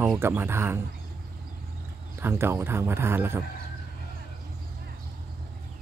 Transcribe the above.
เรากลับมาทางเก่าทางมาทานแล้วครับ